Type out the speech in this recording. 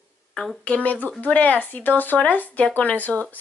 Aunque me dure así 2 horas, ya con eso.